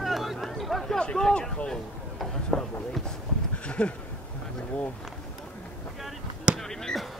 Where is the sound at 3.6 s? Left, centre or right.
Left.